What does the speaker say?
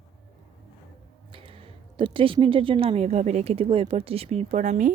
তো 30 মিনিটের জন্য আমি এভাবে রেখে দিব। এরপর 30 মিনিট পর আমি